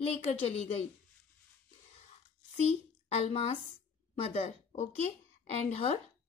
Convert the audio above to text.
लेकर चली गई। See Alma's mother, okay, and her.